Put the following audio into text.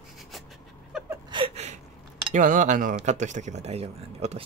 今のカットしとけば大丈夫なんで、落とし。